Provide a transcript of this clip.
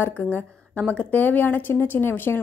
இருக்குங்க. நமக்கு தேவையான சின்ன சின்ன விஷயங்கள்.